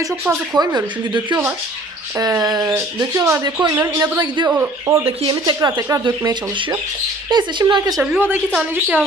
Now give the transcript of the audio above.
Çok fazla koymuyorum çünkü döküyorlar. Döküyorlar diye koymuyorum. İnadına gidiyor, oradaki yemi tekrar tekrar dökmeye çalışıyor. Neyse şimdi arkadaşlar yuvada iki tanecik yavru.